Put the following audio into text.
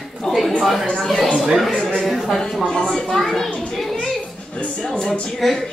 Taking calls right now. Talking to my mom on the phone. The cells interior.